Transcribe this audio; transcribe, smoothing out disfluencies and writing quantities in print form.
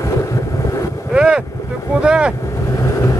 Ты куда?